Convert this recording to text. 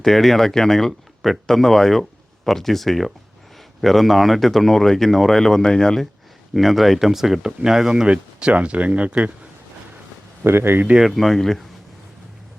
തേടി നടക്കുകയാണെങ്കിൽ പെട്ടെന്ന് വായോ, പർച്ചേസ് ചെയ്യുമോ. വെറും 490 രൂപയ്ക്ക് നൂറയിൽ വന്നു കഴിഞ്ഞാൽ ഇങ്ങനത്തെ ഐറ്റംസ് കിട്ടും. ഞാൻ ഇതൊന്ന് വെച്ച് കാണിച്ചു, നിങ്ങൾക്ക് ഒരു ഐഡിയ കിട്ടണമെങ്കിൽ.